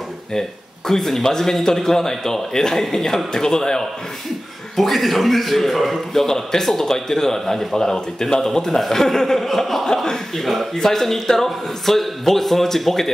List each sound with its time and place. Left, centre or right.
0.3 s a man's voice: centre
4.7 s a man's voice: centre
6.2 s a man's voice: centre